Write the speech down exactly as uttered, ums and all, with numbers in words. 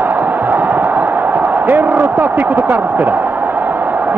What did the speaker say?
Erro tático do Carlos Pereira.